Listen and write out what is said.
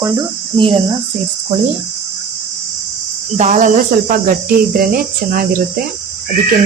ಕೊಂಡು ನೀರನ್ನು ಸೇರಿಸ್ಕೊಳ್ಳಿ. ದಾಲ್ ಅಂದರೆ ಸ್ವಲ್ಪ ಗಟ್ಟಿ ಇದ್ರೇ ಚೆನ್ನಾಗಿರುತ್ತೆ. ಅದಕ್ಕೆ.